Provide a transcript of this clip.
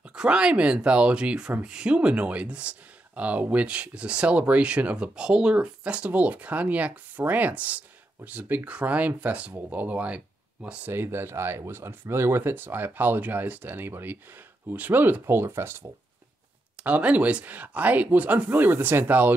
A crime anthology from Humanoids, which is a celebration of the Polar Festival of Cognac, France, which is a big crime festival, although I must say that I was unfamiliar with it, so I apologize to anybody who's familiar with the Polar Festival. Anyways, I was unfamiliar with this anthology.